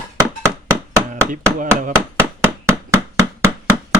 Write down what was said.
50 กว่าแล้วครับ